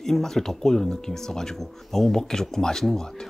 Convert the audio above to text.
입맛을 돋궈주는 느낌이 있어가지고 너무 먹기 좋고 맛있는 것 같아요.